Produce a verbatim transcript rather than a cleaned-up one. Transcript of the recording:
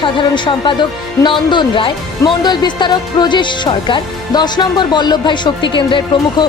সাধারণ সম্পাদক নন্দন রায়, মণ্ডল বিস্তারক প্রজেশ সরকার, দশ নম্বর বল্লভভাই শক্তি কেন্দ্রের প্রমুখ।